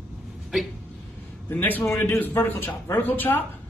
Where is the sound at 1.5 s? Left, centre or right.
Left.